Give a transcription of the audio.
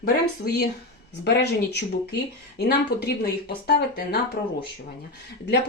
Беремо свої збережені чубуки, і нам потрібно їх поставити на пророщування. Для